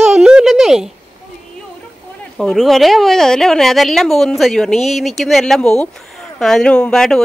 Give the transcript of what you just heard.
ഒന്നുമില്ലെന്നേ, ഒരു കൊലയാ പോയത്. അതല്ലേ പറഞ്ഞേ, അതെല്ലാം പോകുന്നു സജി പറഞ്ഞു. ഈ നിൽക്കുന്നതെല്ലാം പോകും, അതിനു മുമ്പായിട്ട്.